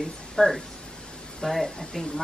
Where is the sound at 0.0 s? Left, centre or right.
Centre.